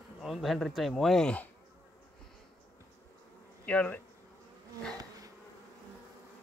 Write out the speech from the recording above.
On Henri Teimo ei. Järvi.